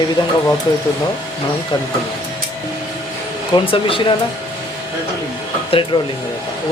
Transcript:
ఏ విధంగా వర్క్ అవుతుందో మనం కనుక్కుందాం. कौन सा मशीन అన్న? Thread rolling.